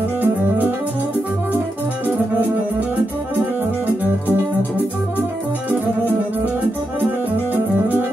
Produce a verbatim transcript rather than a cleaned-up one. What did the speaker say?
(no speech)